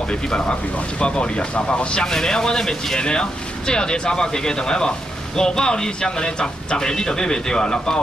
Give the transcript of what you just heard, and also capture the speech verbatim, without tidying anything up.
卖比别人较贵无？一百五二啊，三百块，双个的啊，我这卖一个的哦，最后一个三百加加转来无？五百二双个的十十个你就买袂著啊，六百。